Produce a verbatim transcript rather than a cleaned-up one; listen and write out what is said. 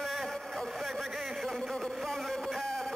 Of segregation to the sunlit path.